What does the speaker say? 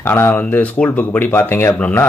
ஆனால் வந்து school book படி பார்த்தீங்க அப்படின்னா